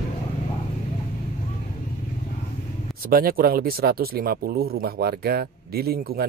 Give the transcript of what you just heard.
Sebanyak kurang lebih 150 rumah warga di lingkungan